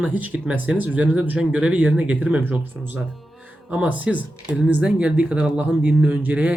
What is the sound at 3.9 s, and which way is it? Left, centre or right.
Speech, right.